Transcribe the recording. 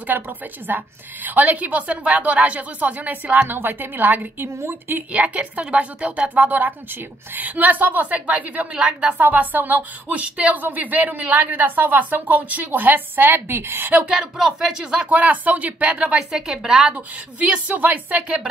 Eu quero profetizar. Olha aqui, você não vai adorar Jesus sozinho nesse lar, não. Vai ter milagre. E aqueles que estão debaixo do teu teto vão adorar contigo. Não é só você que vai viver o milagre da salvação, não. Os teus vão viver o milagre da salvação contigo. Recebe. Eu quero profetizar, coração de pedra vai ser quebrado, vício vai ser quebrado.